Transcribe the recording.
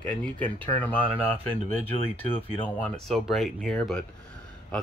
And you can turn them on and off individually too if you don't want it so bright in here, but I'll